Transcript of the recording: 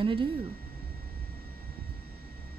Gonna do.